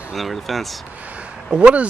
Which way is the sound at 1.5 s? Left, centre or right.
Right.